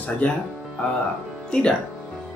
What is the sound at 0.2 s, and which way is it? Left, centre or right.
Speech, left.